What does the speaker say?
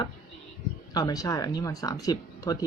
อ๋อไม่ใช่ อันนี้มัน 30 โทษที